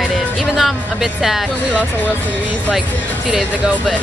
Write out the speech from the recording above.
Even though I'm a bit sad when we lost the World Series like 2 days ago, but